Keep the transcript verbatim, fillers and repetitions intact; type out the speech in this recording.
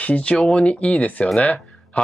非常にいいですよね。